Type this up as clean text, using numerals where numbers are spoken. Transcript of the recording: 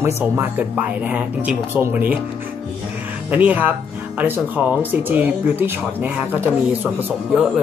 ไม่โทรมมากเกินไปนะฮะ จริงๆผมโทรมกว่านี้ และนี่ครับในส่วนของ CG Beauty Shot นะฮะก็จะมีส่วนผสมเยอะเลย